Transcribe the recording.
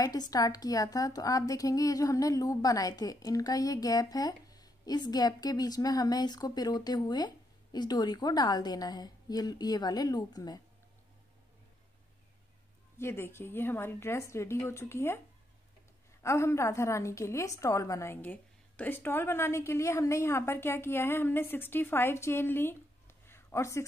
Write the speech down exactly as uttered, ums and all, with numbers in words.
Start किया था। तो आप देखेंगे ये जो हमने लूप बनाए थे इनका ये गैप है, इस गैप के बीच में हमें इसको पिरोते हुए इस डोरी को डाल देना है, ये ये वाले लूप में। ये देखिए ये हमारी ड्रेस रेडी हो चुकी है। अब हम राधा रानी के लिए स्टॉल बनाएंगे। तो स्टॉल बनाने के लिए हमने यहाँ पर क्या किया है, हमने sixty five chain ली और।